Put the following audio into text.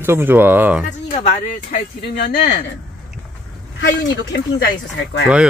너무 좋아. 하준이가 말을 잘 들으면은 하윤이도 캠핑장에서 잘 거야. 좋아요.